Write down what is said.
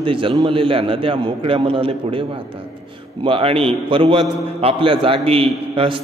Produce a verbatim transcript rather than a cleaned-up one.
जन्मलेल्या नद्या मोकळ्या मनाने पुढे वाहतात आणि पर्वत आपल्या जागी.